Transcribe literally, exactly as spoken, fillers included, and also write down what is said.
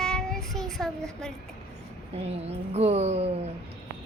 Shri Swami Samarth. Good.